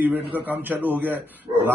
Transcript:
Event का काम चालू हो गया है।